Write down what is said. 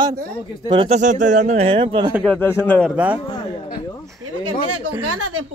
Pero usted se está dando un ejemplo, no es que lo está haciendo de verdad. Sí, porque mira, con ganas de